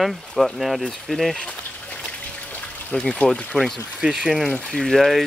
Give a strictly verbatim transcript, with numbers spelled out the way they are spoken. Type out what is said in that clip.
But now it is finished. Looking forward to putting some fish in in a few days.